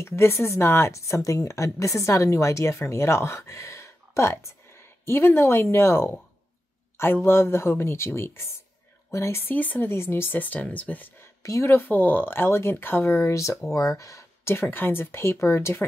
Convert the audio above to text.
This is not something, this is not a new idea for me at all. But even though I know I love the Hobonichi Weeks, when I see some of these new systems with beautiful, elegant covers or different kinds of paper,